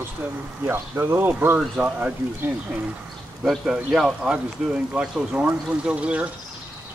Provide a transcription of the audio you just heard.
Most of them. Yeah, the little birds I do hand painting. But yeah, I was doing like those orange ones over there.